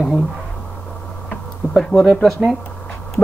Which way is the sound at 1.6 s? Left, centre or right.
Right.